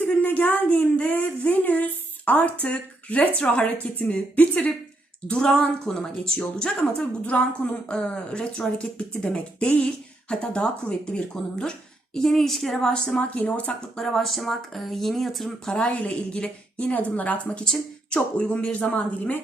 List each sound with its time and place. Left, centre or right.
0.0 s a sound: left
4.4 s speech: left
5.3 s speech: centre
12.1 s speech: centre
13.1 s speech: left
13.9 s speech: centre
15.8 s speech: left